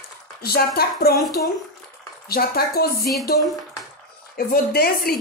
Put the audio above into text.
Já tá pronto, já tá cozido. Eu vou desligar.